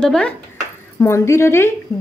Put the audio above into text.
ଦେବା। ମନ୍ଦିରରେ।